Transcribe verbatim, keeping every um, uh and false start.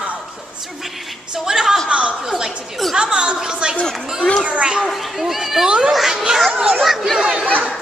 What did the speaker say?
Molecules. So what do hot molecules like to do? Hot molecules like to move around.